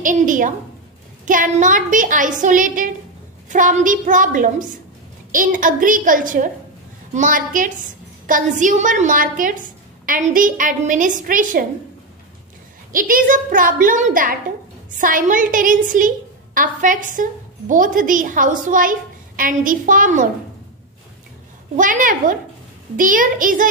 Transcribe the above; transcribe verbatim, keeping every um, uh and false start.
India cannot be isolated from the problems in agriculture, markets, consumer markets, and the administration. It is a problem that simultaneously affects both the housewife and the farmer. Whenever there is a